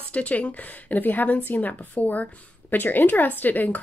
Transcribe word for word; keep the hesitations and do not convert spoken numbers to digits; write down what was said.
Stitching, and if you haven't seen that before, but you're interested in